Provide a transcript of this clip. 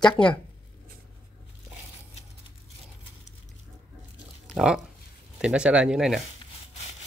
Chắc nha. Đó, thì nó sẽ ra như thế này nè.